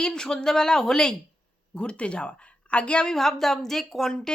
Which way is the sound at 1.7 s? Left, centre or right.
Left.